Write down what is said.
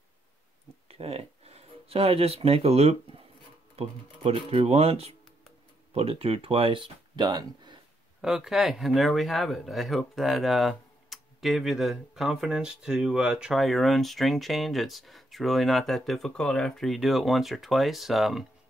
Okay, so I just make a loop, put it through once, put it through twice, done. Okay, and there we have it. I hope that gave you the confidence to try your own string change. It's really not that difficult after you do it once or twice.